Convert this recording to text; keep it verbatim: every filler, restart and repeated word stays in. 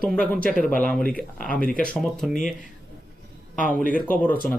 তোমরা কোন চ্যাটের বালা আওয়ামী লীগ আমেরিকার সমর্থন নিয়ে আওয়ামী লীগের কবর রচনা।